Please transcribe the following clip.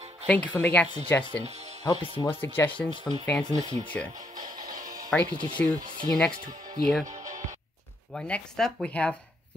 Thank you for making that suggestion. I hope to see more suggestions from fans in the future. Bye, Pikachu. See you next year. Well, next up we have